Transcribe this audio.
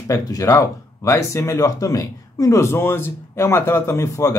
Aspecto geral vai ser melhor também. Windows 11 é uma tela também Full